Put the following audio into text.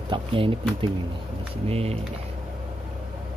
Capnya ini penting ini. Di sini.